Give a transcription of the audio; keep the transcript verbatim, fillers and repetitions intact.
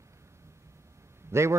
They were